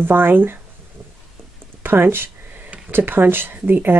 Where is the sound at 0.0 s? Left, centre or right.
Right.